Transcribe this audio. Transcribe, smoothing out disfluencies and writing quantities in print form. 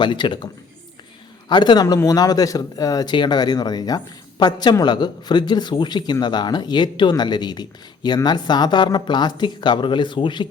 വലിച്ചെടുക്കും. അടുത്ത നമ്മൾ മൂന്നാമത്തെ ചെയ്യേണ്ട കാര്യം എന്ന് പറഞ്ഞു കഴിഞ്ഞാൽ പച്ചമുളക് ഫ്രിഡ്ജിൽ സൂക്ഷിക്കുന്നതാണ് ഏറ്റവും നല്ല രീതി. എന്നാൽ സാധാരണ പ്ലാസ്റ്റിക് കവറുകളിൽ.